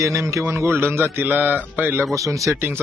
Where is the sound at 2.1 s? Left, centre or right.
Right.